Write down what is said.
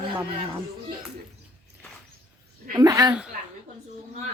มัมมัม มา หลังคนสูงเนาะ